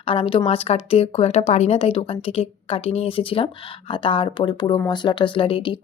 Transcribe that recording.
আর আমি তো মাছ কাটতে খুব একটা পারি না, তাই দোকান থেকে কাটিয়ে নিয়ে এসেছিলাম। আর তারপরে পুরো মশলা টশলা রেডি।